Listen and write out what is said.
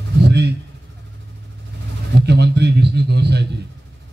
श्री मुख्यमंत्री विष्णु देव साय जी।